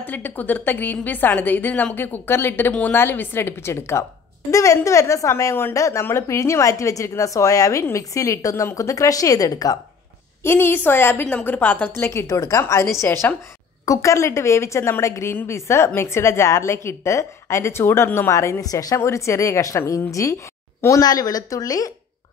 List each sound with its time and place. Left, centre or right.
0.0 s a woman's voice: left
5.3 s a woman's voice: left
10.4 s a woman's voice: left
12.0 s a woman's voice: left
18.6 s speech: left
18.9 s a woman's voice: left
21.0 s speech: left